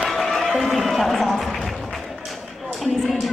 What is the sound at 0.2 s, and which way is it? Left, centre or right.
Music, centre.